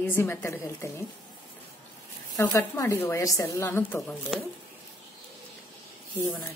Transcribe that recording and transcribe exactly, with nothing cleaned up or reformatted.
Easy method ಹೇಳ್ತೀನಿ. ನಾವು cut ಮಾಡಿದ ವೈರ್ಸ್ ಎಲ್ಲಾನು ತಗೊಂಡು ಈವನ್.